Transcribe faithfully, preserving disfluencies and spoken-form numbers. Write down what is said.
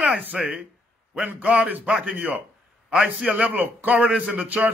I say, when God is backing you up. I see a level of cowardice in the church.